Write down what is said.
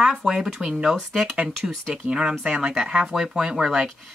Halfway between no stick and too sticky. You know what I'm saying? Like that halfway point where like